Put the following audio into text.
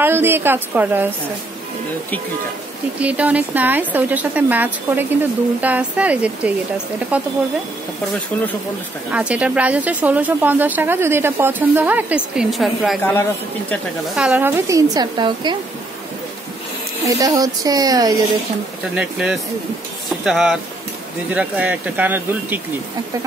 Pearl দিয়ে কাজ করা আছে। টিকলিটা অনেক নাইস। তো ওইটার সাথে ম্যাচ করে কিন্তু দুলটা আছে, আর এই যে এটা আছে। এটা কত পড়বে? পড়বে 1650 টাকা। আচ্ছা, এটার প্রাইস হচ্ছে 1650 টাকা। যদি এটা পছন্দ হয় একটা স্ক্রিনশট রাখবেন। কালার আছে 3-4টা কালার। কালার হবে 3-4টা। ওকে, এটা হচ্ছে এই যে দেখুন, এটা নেকলেস, সীতাহার, দুই জোড়া, একটা কানের দুল, টিকলি। একটা।